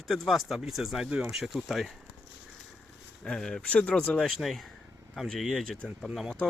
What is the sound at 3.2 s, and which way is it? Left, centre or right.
Speech, centre.